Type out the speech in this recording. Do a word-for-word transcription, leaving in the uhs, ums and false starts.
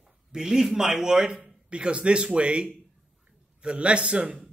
Believe my word, because this way the lesson.